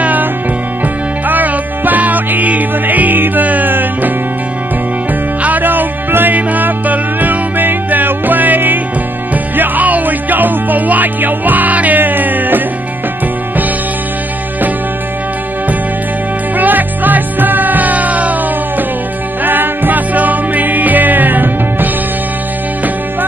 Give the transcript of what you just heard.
Are about even, even. I don't blame her for looming their way. You always go for what you wanted. Flex thyself and muscle me in.